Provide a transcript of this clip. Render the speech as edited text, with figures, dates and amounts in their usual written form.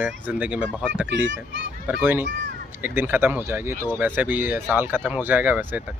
ज़िंदगी में बहुत तकलीफ़ है, पर कोई नहीं, एक दिन ख़त्म हो जाएगी। तो वैसे भी ये साल ख़त्म हो जाएगा, वैसे तक।